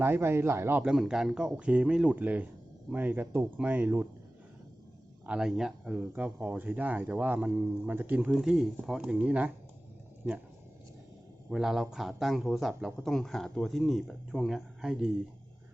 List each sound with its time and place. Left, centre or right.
0.0 s speech: right
0.9 s speech: centre
2.1 s speech: right
5.2 s speech: centre; by 8.2 s right
8.3 s speech: centre; by 10.4 s right
11.5 s speech: centre
14.8 s speech: centre